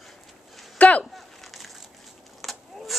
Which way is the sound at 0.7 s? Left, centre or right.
Left.